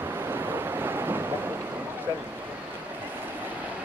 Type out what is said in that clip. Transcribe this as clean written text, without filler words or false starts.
(no speech)